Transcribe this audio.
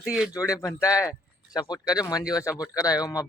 એ જોડે ભણતા હે. સપોર્ટ કરજો, મન જેવો સપોર્ટ કરાયો.